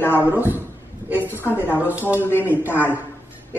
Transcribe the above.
Estos candelabros son de metal.